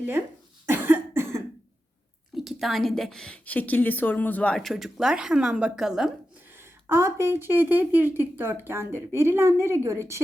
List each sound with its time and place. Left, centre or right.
0.7 s cough: right
2.3 s a woman's voice: centre
4.5 s speech: centre
6.6 s speech: right